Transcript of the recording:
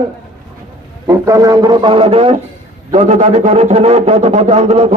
ইসলামী আন্দোলন বাংলাদেশ যত দাবি করেছিল, যত পথে আন্দোলন।